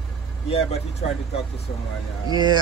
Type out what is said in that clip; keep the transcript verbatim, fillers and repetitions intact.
Yeah, but he's trying to talk to someone. Uh, Yeah.